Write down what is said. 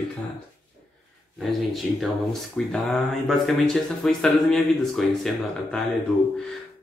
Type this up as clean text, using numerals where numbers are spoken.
Complicado. Né, gente? Então vamos se cuidar. E basicamente essa foi a história das minhas vidas, conhecendo a Natália do.